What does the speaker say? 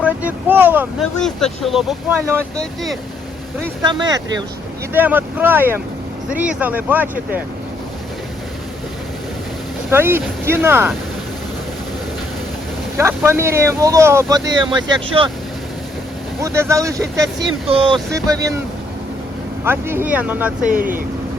Пройти колом не вистачило, буквально ось дойти 300 метрів. Ідемо від краєм, зрізали, бачите? Стоїть стіна. Зараз поміряємо вологу, подивимось, якщо буде залишиться 7, то сипе він офігенно на цей рік.